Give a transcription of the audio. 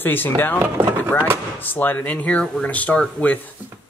Facing down, take the bracket, slide it in here. We're going to start with